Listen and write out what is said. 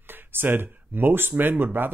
said most men would rather